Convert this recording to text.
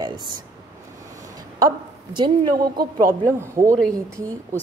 else. अब जिन लोगों को प्रॉब्लम हो रही थी।